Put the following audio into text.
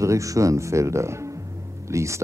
Friedrich Schönfelder liest.